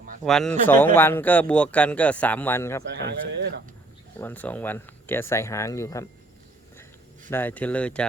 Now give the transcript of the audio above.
วันสองวันก็บวกกันก็3 วันครับ ใส่หางเลยเนาะ วันสองวัน แกใส่หางอยู่ครับ ได้เทรลเลอร์จาก